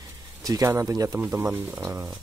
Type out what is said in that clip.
Jika nantinya teman-teman